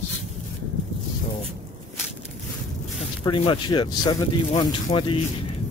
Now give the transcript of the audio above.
So that's pretty much it. 7120.